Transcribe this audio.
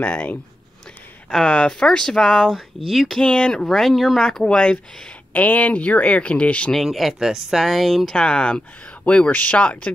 First of all, you can run your microwave and your air conditioning at the same time. We were shocked to